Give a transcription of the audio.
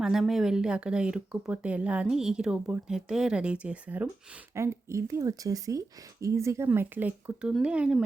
మనమే వెళ్ళి అక్కడ ఇరుక్కుపోతే ఎలా అని ఈ రోబోట్ని అయితే రెడీ చేశారు. అండ్ ఇది వచ్చేసి ఈజీగా మెట్లు ఎక్కుతుంది అండ్.